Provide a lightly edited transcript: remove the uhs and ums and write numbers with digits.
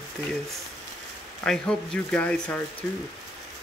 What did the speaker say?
This. I hope you guys are too.